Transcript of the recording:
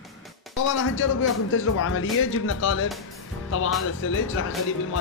طبعا راح نجرب وياكم تجربة عملية. جبنا قالب، طبعا هذا الثلج راح نخليه بالماء.